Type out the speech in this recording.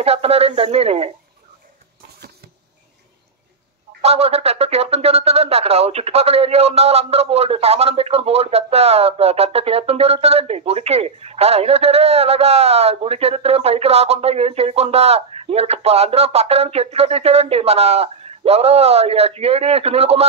చేస్తున్నారండి అన్నీ. ఒకసారి పెద్ద తీర్థం జరుగుతుందండి అక్కడ. చుట్టుపక్కల ఏరియా ఉన్న వాళ్ళందరూ బోల్డ్ సామానం పెట్టుకుని బోల్డ్ పెద్ద పెద్ద తీర్థం జరుగుతుందండి గుడికి. కానీ అయినా సరే అలాగా గుడి చరిత్ర ఏం పైకి రాకుండా ఏం చేయకుండా వీళ్ళకి అందరూ పక్కన చర్చి కట్టేశారండి. మన ఎవరో సిఐడి సునీల్ కుమార్.